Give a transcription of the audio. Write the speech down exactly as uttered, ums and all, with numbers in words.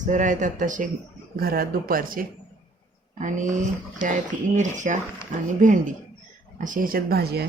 Sir आहेत आत्ताशे घरात दुपारचे. आणि ह्या आहेत मिरच्या आणि भेंडी, अशी ह्याच्यात भाजी आहे.